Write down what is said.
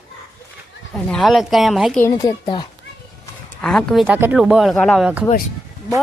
અને હાલત કાંઈ આમ હાંકી નથી શકતા. હાંકવી તો કેટલું બળ કઢાવે ખબર છે?